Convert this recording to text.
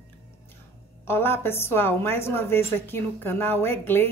Olá pessoal, mais uma vez aqui no canal Eglei